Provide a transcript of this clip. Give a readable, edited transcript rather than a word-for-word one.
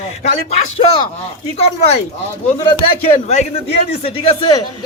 খালি 500। কি কোন ভাই? বন্ধুরা দেখেন ভাই কিন্তু দিয়ে দিচ্ছে, ঠিক আছে।